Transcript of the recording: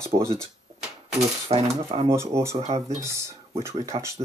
I suppose it works fine enough. I must also have this, which we attach to